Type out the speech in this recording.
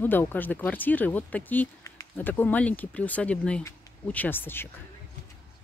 Ну да, у каждой квартиры вот такой маленький приусадебный участочек.